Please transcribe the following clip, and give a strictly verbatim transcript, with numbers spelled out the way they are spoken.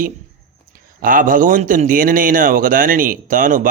ఆ భగవంతుని దేనినైనా ఒకదానిని తాను.